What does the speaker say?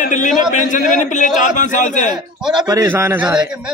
दिल्ली में पेंशन भी नहीं पिछले 4-5 साल से परेशान है सारे।